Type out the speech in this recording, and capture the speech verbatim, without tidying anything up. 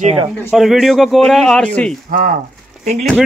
और वीडियो का कोड है आर सी। हाँ, इंग्लिश।